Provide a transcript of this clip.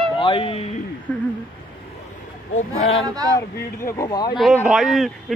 भाई ओ भयंकर भीड़ देखो भाई। ओ भाई।